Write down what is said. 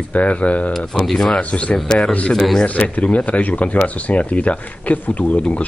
Per continuare a sostenere FERS 2007-2013, per continuare a sostenere l'attività. Che futuro dunque?